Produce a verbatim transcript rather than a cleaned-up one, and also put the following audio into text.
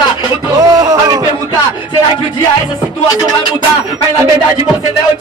Eu tô a me perguntar, será que o dia essa situação vai mudar? Mas na verdade você não é o